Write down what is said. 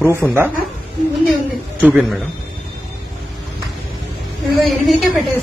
Proof ఉందా? ఉంది ఉంది. చూపించండి మేడం. ఇదిగో 8కే పెట్టేసి.